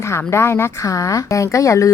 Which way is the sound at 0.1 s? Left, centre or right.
Left.